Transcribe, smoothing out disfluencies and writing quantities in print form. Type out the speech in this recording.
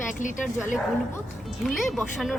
1 litre জলে গুলবো, গুলে বসানোর।